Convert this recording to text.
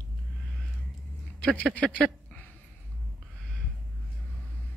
Check, check, check, check.